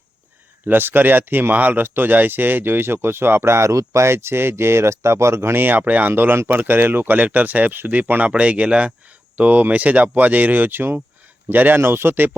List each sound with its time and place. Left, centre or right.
0.6 s speech: right